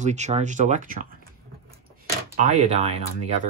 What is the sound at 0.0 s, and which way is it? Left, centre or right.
Speech, right.